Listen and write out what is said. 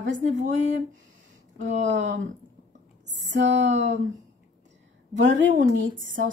Aveți nevoie să vă reuniți sau